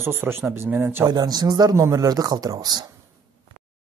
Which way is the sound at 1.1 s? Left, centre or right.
Right.